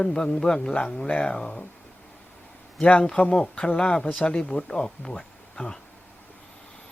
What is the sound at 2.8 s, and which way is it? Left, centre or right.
Speech, left.